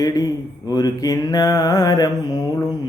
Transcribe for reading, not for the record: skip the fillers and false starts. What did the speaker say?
ഒരു കിന്നാരം മൂളും.